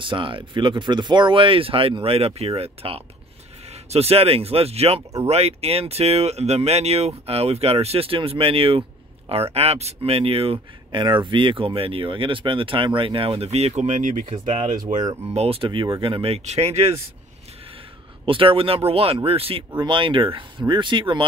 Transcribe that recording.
Side. If you're looking for the four ways, hiding right up here at top. So settings, let's jump right into the menu. We've got our systems menu, our apps menu, and our vehicle menu. I'm going to spend the time right now in the vehicle menu because that is where most of you are going to make changes. We'll start with number one, rear seat reminder. Rear seat reminder.